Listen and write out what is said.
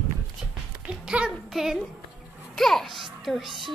I tamten też tusi.